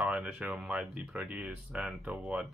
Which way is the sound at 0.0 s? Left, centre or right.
Centre.